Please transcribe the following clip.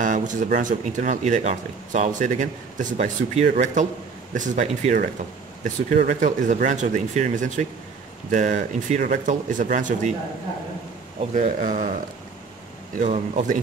Which is a branch of internal iliac artery. So I will say it again. This is by superior rectal. This is by inferior rectal. The superior rectal is a branch of the inferior mesenteric. The inferior rectal is a branch of the.